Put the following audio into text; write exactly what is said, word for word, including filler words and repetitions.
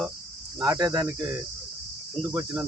నాటేదానికి ముందుకు వచ్చిన.